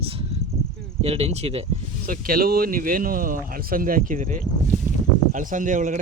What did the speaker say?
2 inch ಇದೆ. So ಕೆಲವು ನೀವೇನು ಅಳಸಂದೆ ಹಾಕಿದಿರಿ, ಅಳಸಂದೆ ಒಳಗಡೆ.